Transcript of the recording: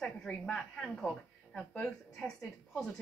Secretary Matt Hancock have both tested positive.